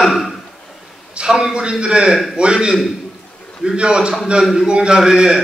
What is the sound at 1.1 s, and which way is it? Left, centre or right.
A man's voice, centre.